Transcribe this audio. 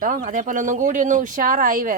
അതേപോലെ ഒന്നും കൂടി ഒന്ന് ഉഷാറായി.